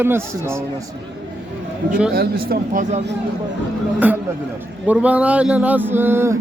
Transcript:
Nasılsınız? Sağ olasın. Bugün Elbistan pazarının kurbanlıkları gelmediler. Kurban aynen az.